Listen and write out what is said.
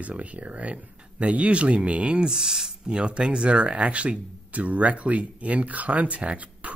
Over here, right? Now, usually means, things that are actually directly in contact.